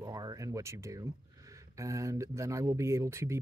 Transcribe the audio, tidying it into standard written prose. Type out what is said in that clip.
Are and what you do. And then I will be able to be